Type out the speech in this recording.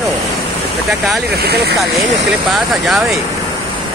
Respete a Cali, respete a los caleños, ¿qué le pasa, llave?